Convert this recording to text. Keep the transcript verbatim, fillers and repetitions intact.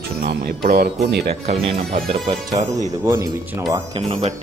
ఉన్నాము. ఇప్పటి వరకు నీ రెక్కలు నేను భద్రపరిచారు. ఇదిగో నీవిచ్చిన వాక్యంను బట్టి.